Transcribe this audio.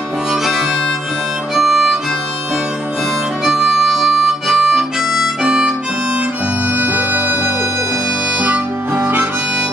(no speech)